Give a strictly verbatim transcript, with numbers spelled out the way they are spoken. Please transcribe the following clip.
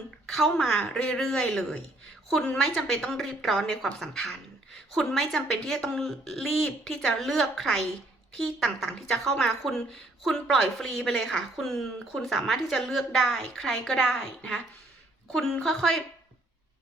เข้ามาเรื่อยๆเลย คุณไม่จำเป็นต้องรีบร้อนในความสัมพันธ์ คุณไม่จำเป็นที่จะต้องรีบที่จะเลือกใครที่ต่างๆ ที่จะเข้ามาคุณคุณปล่อยฟรีไปเลยค่ะ คุณคุณสามารถที่จะเลือกได้ใครก็ได้นะคะ คุณค่อยๆ